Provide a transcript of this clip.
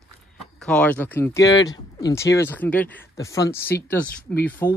Car is looking good. Interior's looking good. The front seat does move forward.